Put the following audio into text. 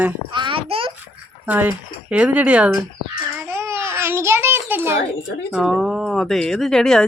അത് ആ, ഏത് ചെടിയാ അത്? അത് എനിക്കറിയത്തില്ല. ഓ, അത് ഏത് ചെടിയാ?